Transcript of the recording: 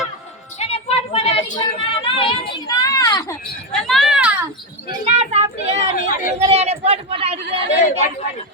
என்னை போட்டு போட்டு அடிக்கிறேன். ஏந்திங்கண்ணா. அம்மா, என்ன சாப்பிட்டியா? நீ தூங்குற, என்னை போட்டு போட்டு அடிக்கிறேன்.